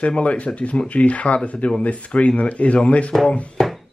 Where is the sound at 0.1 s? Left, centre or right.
Left.